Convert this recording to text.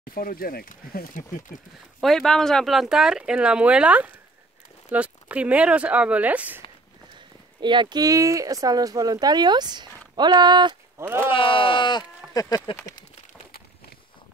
Photogenic. Hoy vamos a plantar en la muela los primeros árboles. Y aquí están los voluntarios. ¡Hola! ¡Hola!